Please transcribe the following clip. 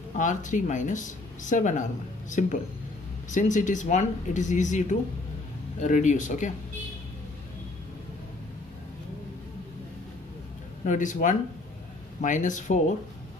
R3 minus 7R1. Simple. Since it is 1, it is easy to reduce. Okay, now it is 1 minus 4.